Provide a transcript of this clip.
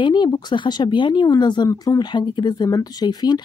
تاني، box خشب يعني، ونظمت لهم الحاجة كده زي ما أنتم شايفين.